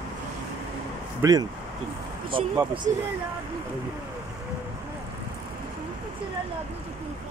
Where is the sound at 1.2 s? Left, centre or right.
Centre.